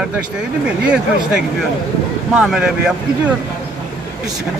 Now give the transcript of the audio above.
Kardeş değilim ya, niye peşine gidiyorum? Muamelemi yap gidiyorum. Bir sıkıntı.